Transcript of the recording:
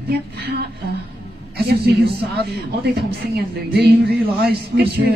一刻啊，一秒，我哋同聖人聯 Then you 誼， realize 跟住。